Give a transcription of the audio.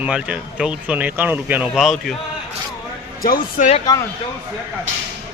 માલ છે, 1491 રૂપિયાનો ભાવ થયો. 1491, 1481.